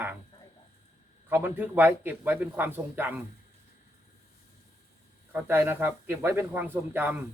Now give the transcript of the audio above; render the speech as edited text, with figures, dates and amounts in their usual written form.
าง เขาบันทึกไว้เก็บไว้เป็นความทรงจำเข้าใจนะครับ เก็บไว้เป็นความทรงจำ